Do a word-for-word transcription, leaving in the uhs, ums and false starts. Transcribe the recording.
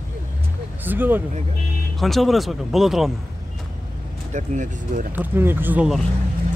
Сизге, байке, канча бересиз, байке, боло турганы? Төрт миң эки жүзгө берем. Төрт миң эки жүз доллар.